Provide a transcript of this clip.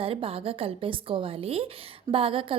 బాగా కలిపేసుకోవాలి. బాగా.